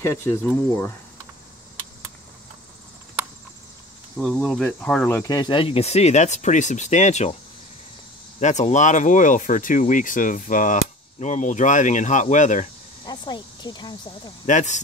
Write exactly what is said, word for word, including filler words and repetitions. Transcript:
Catches more. It's a little, little bit harder location. As you can see, that's pretty substantial. That's a lot of oil for two weeks of uh, normal driving in hot weather. That's like two times the other one. That's